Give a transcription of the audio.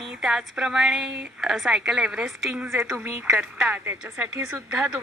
त्याचप्रमाणे सायकल एव्हरेस्टिंग जे तुम्ही करता त्याच्यासाठी सुद्धा.